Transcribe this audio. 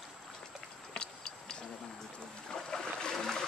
សារបានវីដេអូ។